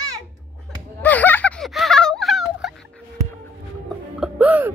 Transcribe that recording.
Au, au.